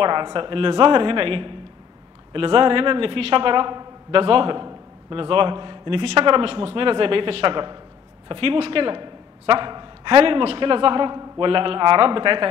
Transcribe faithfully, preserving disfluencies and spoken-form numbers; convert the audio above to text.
على السبب. اللي ظاهر هنا إيه؟ اللي ظاهر هنا ان في شجرة، ده ظاهر من الظواهر ان في شجرة مش مثمرة زي بقية الشجر، ففي مشكلة، صح؟ هل المشكلة ظاهره ولا الاعراض بتاعتها؟